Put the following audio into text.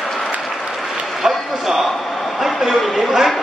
入りました。入ったように見えます。